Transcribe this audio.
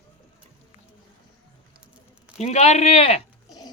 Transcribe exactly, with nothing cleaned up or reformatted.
ಹಿಂಗಾರ್ರಿ.